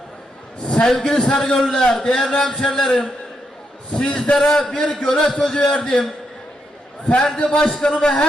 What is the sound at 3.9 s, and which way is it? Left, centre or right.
Speech, left.